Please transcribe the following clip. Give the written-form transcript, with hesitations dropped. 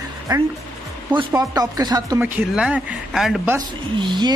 And push pop top के साथ तुम्हें खेलना है। एंड बस ये।